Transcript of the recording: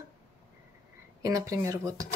И, например, вот.